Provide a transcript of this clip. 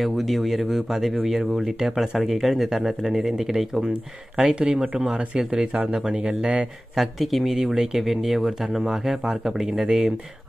ஊதிய உயர்வு, பதவி உயர்வு உள்ளிட்ட பல சலுகைகள் இந்த தருணத்தில் நிறைந்து கிடைக்கும். கலைத்துறை மற்றும் அரசியல் துறை சார்ந்த பணிகளில் சக்திக்கு மீறி உழைக்க வேண்டிய ஒரு தருணமாக பார்க்கப்படுகின்றது.